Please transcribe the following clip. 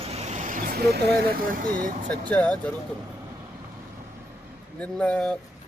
విస్తృతమైనటువంటి చర్చ జరుగుతుంది. నిన్న.